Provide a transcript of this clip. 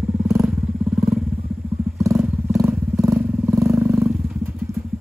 (no speech)